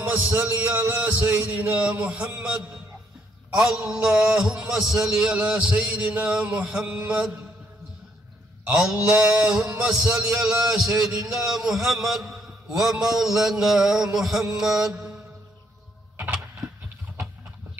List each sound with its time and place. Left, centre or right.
0.0 s a man's voice: right
8.6 s a man's voice: centre
14.6 s mantra: centre